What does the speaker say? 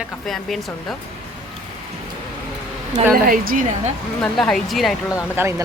Cafe ambience ഉണ്ട്. നല്ല ഹൈജീനാണ്. നല്ല ഹൈജീൻ ആയിട്ടുള്ളതാണ്. കാരണം ഇന്നലെ.